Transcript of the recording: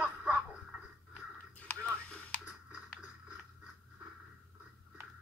Bravo.